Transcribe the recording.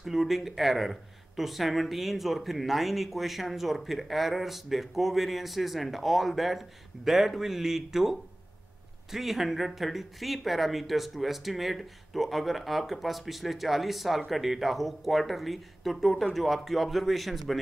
Excluding error. तो 17 और फिर 9 इक्वेशंस और फिर errors, their covariances and all that, that will lead to 333 parameters to estimate. तो अगर आपके पास पिछले 40 साल का डेटा हो क्वार्टरली, तो टोटल जो आपकी ऑब्जर्वेशंस बने।